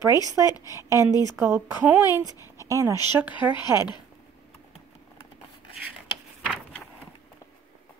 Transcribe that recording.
Bracelet and these gold coins. Anna shook her head.